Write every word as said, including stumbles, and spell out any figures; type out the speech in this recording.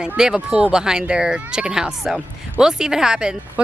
They have a pool behind their chicken house, so we'll see if it happens.